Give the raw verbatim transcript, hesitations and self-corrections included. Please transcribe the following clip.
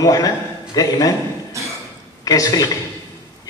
طموحنا دائما كاس افريقيا.